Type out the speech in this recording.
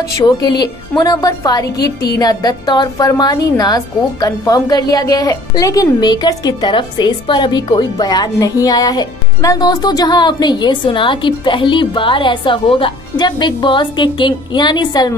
Show के लिए मुनव्वर फारूकी, टीना दत्ता और फरमानी नाज को कंफर्म कर लिया गया है, लेकिन मेकर्स की तरफ से इस पर अभी कोई बयान नहीं आया है। वेल दोस्तों, जहां आपने ये सुना कि पहली बार ऐसा होगा जब बिग बॉस के किंग यानी सलमान।